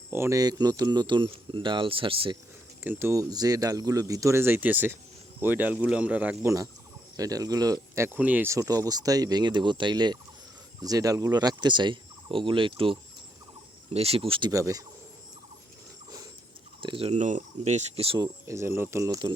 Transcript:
অনেক নতুন নতুন ডাল ছাড়ছে, কিন্তু যে ডালগুলো ভিতরে যাইতেছে ওই ডালগুলো আমরা রাখবো না। ওই ডালগুলো এখনই এই ছোট অবস্থায় ভেঙে দেবো, তাইলে যে ডালগুলো রাখতে চাই ওগুলো একটু বেশি পুষ্টি পাবে। তো এই জন্য বেশ কিছু এই যে নতুন নতুন।